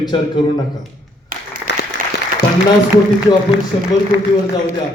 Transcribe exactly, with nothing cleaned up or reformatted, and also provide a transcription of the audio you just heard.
विचार करू नका. पन्नास कोटीची ऑफर शंभर कोटीवर जाऊ द्या.